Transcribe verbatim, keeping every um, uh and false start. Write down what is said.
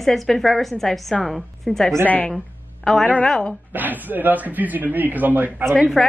I said it's been forever since I've sung, since I've What is it? sang. Oh, I don't know. That's, that's confusing to me because I'm like, I don't It's been forever.